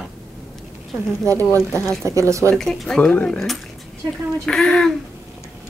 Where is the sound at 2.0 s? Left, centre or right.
Right.